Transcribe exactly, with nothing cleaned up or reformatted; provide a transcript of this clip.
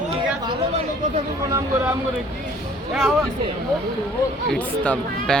It's the.